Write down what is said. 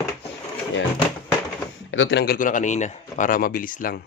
Ayan. Ito tinanggal ko na kanina para mabilis lang.